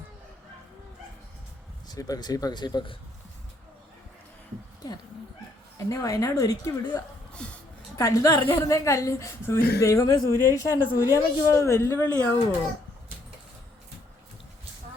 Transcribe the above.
ഷേപ്പാക്ക്, ഷേപ്പാക്ക്, ഷേപ്പാക്ക്. എന്നെ വയനാട് ഒരുക്കി വിടുക. കല്ല് അറിഞ്ഞായിരുന്നേ കല്ല്. ദൈവമേ, സൂര്യഷാന്റെ സൂര്യാമ്മയ്ക്ക് പോകുന്നത് വെല്ലുവിളിയാവുമോ?